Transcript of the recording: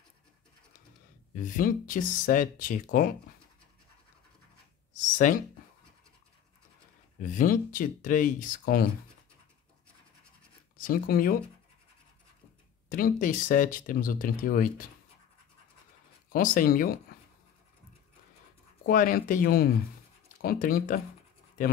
27 com 100, 23 com 5.000, 37, temos o 38 com 100.000, 41 com 30, temos.